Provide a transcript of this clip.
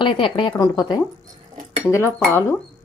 అయితే ఎక్కడెక్కడ ఉండిపోతాయి. ఇందులో పాలు.